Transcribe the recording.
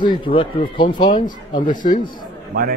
The director of Confines, and this is? My name